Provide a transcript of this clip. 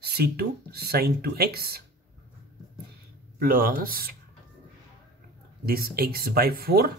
C2 sin 2x plus this x by 4.